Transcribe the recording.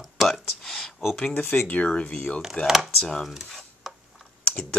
But opening the figure revealed that it